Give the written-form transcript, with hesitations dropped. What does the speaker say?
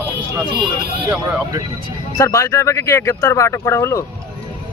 Officer আছেন, ওনাদের থেকে আমরা আপডেট নিচ্ছি। স্যার, বাস ড্রাইভারকে কি গ্রেপ্তার বা আটক করা হলো?